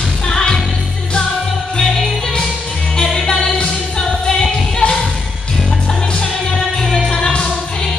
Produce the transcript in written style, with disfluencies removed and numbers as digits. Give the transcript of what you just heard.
Time, this is all so crazy. Everybody's looking so famous. My tummy's turning and I'm feeling kinda homesick.